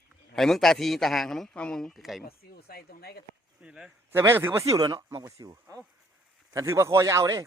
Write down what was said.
ให้มึงตาทีตาห่างให้มึงมามึงไกลๆมึง ปลาซิวใส่ตรงไหนก็ นี่เลย ใส่ไหมก็ถือปลาซิวเลยเนาะมองปลาซิว ฉันถือปลาคอยาวเด้